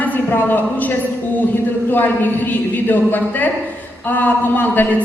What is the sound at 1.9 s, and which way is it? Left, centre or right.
Speech, left.